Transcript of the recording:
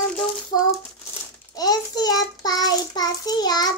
Fofo. Esse é pai passear.